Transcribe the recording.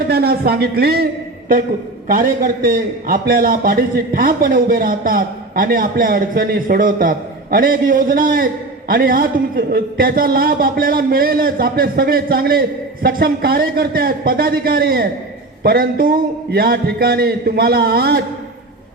त्यांना सांगितली तर कार्यकर्ते आपल्याला पाठीशी ठामपणे उभे राहतात आणि आपल्या अडचणी सोडवतात. अनेक योजना आहेत आणि ह्या त्याचा लाभ आपल्याला मिळेलच. आपले सगळे चांगले सक्षम कार्यकर्ते आहेत, पदाधिकारी आहेत, परंतु या ठिकाणी तुम्हाला आज.